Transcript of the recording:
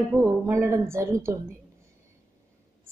మళ్ళడం జరుగుతుంది.